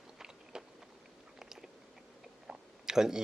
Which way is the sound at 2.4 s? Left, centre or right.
Centre.